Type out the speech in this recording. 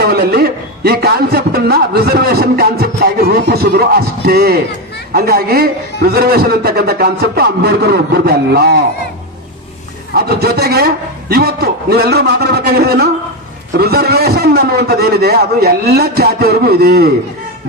Level ಅಲ್ಲಿ ಈ concept ಅನ್ನ ರಿಸರ್ವೇಶನ್ ಕಾನ್ಸೆಪ್ಟ್ ಆಗಿ ರೂಪಿಸಿದ್ರು ಅಷ್ಟೇ. ಹಂಗಾಗಿ ರಿಸರ್ವೇಶನ್ ಅಂತಕ್ಕಂಥ ಕಾನ್ಸೆಪ್ಟ್ ಅಂಬೇಡ್ಕರ್ ಒಬ್ಬರದೇ ಅಲ್ಲ. ಅದ್ರ ಜೊತೆಗೆ ಇವತ್ತು ನೀವೆಲ್ಲರೂ ಮಾತಾಡಬೇಕಾಗಿರೋದೇನು? ರಿಸರ್ವೇಶನ್ ಅನ್ನುವಂಥದ್ದು ಏನಿದೆ, ಅದು ಎಲ್ಲ ಜಾತಿಯವರಿಗೂ ಇದೆ.